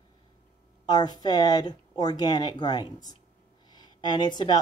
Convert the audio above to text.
are fed organic grains. And it's about